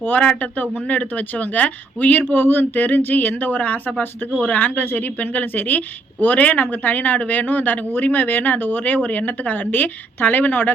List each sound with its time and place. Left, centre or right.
0.2 s a woman's voice: left